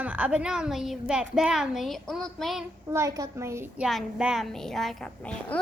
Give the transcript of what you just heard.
Abone olmayı ve beğenmeyi unutmayın. Like atmayı, yani beğenmeyi, like atmayı unutmayın.